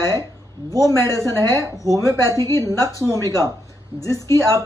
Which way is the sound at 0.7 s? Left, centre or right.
Left.